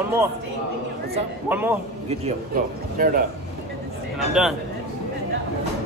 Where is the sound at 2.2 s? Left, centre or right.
Right.